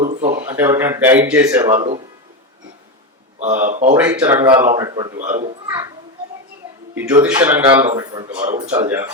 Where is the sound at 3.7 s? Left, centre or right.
Right.